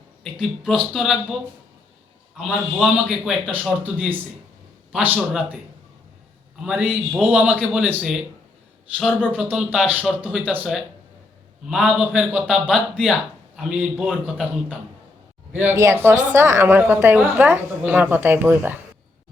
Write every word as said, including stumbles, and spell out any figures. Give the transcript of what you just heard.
একটি প্রশ্ন রাখবো। আমার বউ আমাকে কয়েকটা শর্ত দিয়েছে বাসর রাতে। আমার এই বউ আমাকে বলেছে, সর্বপ্রথম তার শর্ত হইতাছে মা বাপের কথা বাদ দিয়া আমি এই বউয়ের কথা শুনতাম। বিয়া করছো, আমার কথায় উঠবা, আমার কথায় বইবা।